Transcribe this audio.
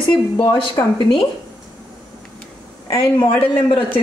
Bosch company and model number వచ్చేసి.